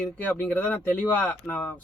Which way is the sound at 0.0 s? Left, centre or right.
Centre.